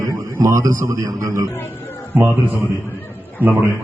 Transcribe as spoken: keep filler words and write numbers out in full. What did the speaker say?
മാതൃസമിതി അംഗങ്ങൾ, മാതൃസമിതി നമ്മുടെ.